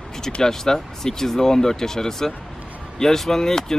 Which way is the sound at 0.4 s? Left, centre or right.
Centre.